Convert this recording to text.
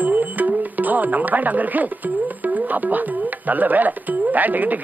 நம்ம பேண்ட் அங்க இருக்கு. அப்பா நல்ல வேலை, பேண்ட் கிட்ட.